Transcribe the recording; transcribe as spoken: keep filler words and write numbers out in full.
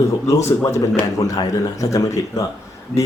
รู้สึกว่าจะเป็นแบรนด์คนไทยด้วยนะ ถ้าจะไม่ผิดก็